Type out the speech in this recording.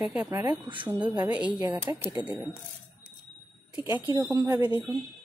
এটাকে আপনারা খুব সুন্দরভাবে এই জায়গাটা কেটে দেবেন। ঠিক একই রকমভাবে দেখুন।